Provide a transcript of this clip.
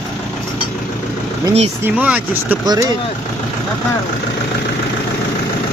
Мені знімати, штопори. На перу.